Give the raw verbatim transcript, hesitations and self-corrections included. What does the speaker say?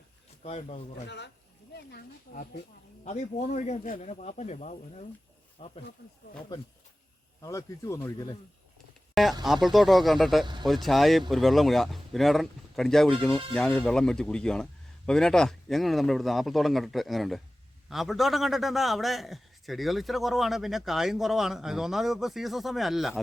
കായുണ്ടാവും കുറേ. ആപ്പിൾ അത് ഈ പോകുന്ന വഴിക്കാൻ വെച്ചാൽ എന്നാ പാപ്പന്റെ ബാബു എന്നാ പാപ്പൻ പാപ്പൻ നമ്മളെ തിരിച്ചു പോകുന്ന വഴിക്കല്ലേ. ആപ്പിൾ തോട്ടമൊക്കെ കണ്ടിട്ട് ഒരു ചായയും ഒരു വെള്ളം കുടിക്കുക. വിനേട്ടൻ കടിഞ്ചായ കുടിക്കുന്നു, ഞാനൊരു വെള്ളം മേടിച്ച് കുടിക്കുകയാണ്. അപ്പോൾ വിനേട്ടാ, എങ്ങനെയുണ്ട് നമ്മുടെ ഇവിടുത്തെ ആപ്പിൾ തോട്ടം കണ്ടിട്ട് എങ്ങനെയുണ്ട്? ആപ്പിൾ തോട്ടം കണ്ടിട്ട് എന്താ, അവിടെ ചെടികൾ ഇച്ചിരി കുറവാണ്, പിന്നെ കായും കുറവാണ്. അത് ഒന്നാമത് ഇപ്പോൾ സീസൺ സമയമല്ല.